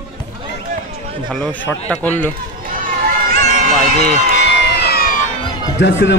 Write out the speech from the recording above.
ভালো শটটা করলো বাইরে।